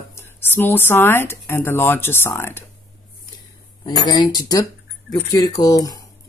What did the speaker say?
Small side and the larger side. And you're going to dip your cuticle.